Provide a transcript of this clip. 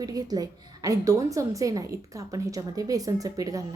पीठ घेतलं आहे आणि 2 चमचे ना इतकं आपण ह्याच्यामध्ये बेसनचं पीठ घालणार.